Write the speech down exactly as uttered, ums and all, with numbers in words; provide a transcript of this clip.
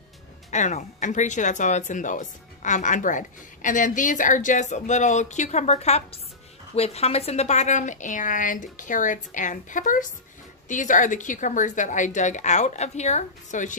I don't know. I'm pretty sure that's all that's in those, um, on bread. And then these are just little cucumber cups with hummus in the bottom and carrots and peppers. These are the cucumbers that I dug out of here. So she